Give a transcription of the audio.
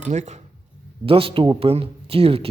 Доступен тільки.